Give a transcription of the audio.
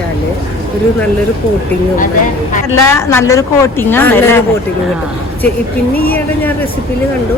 ഒരു നല്ലൊരു കോട്ടിങ്. നല്ലൊരു കോട്ടിങ് ആണ്. നല്ലൊരു കോട്ടിങ് കിട്ടും. പിന്നെ ഈയിടെ ഞാൻ റെസിപ്പിയിൽ കണ്ടു.